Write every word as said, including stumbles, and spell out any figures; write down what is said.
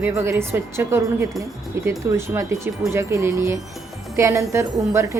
वगैरे स्वच्छ करून घेतले. इथे तुळशी मातेची पूजा केलेली आहे. त्यानंतर उंबरठे.